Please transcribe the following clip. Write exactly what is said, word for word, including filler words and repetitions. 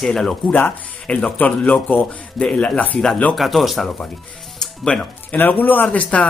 De la locura, el doctor loco de la, la ciudad loca, todo está loco aquí. Bueno, en algún lugar de esta